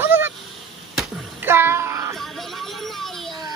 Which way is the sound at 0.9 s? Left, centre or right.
Centre.